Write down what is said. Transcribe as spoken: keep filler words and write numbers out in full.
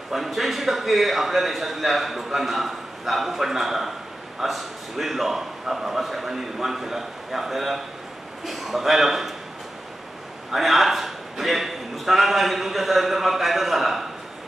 पंच्याऐंशी टक्के आपल्या देशातल्या लोकांना लागू पडणारा हा सिव्हिल लॉ हा बाबासाहेबांनी निर्माण केला, हे आपल्याला बघायला पाहिजे. आणि आज म्हणजे हिंदुस्थानात हा हिंदूंच्या संदर्भात कायदा झाला.